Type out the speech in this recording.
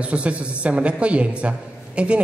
Suo stesso sistema di accoglienza e viene